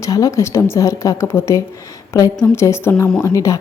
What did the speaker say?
చాలా కష్టం సార్, కాకపోతే ప్రయత్నం చేస్తున్నాము అని.